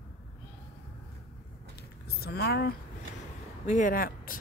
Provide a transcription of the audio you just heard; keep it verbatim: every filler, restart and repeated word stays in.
'Cause tomorrow we head out.